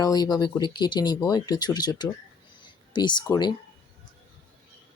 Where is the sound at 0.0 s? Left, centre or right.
Centre.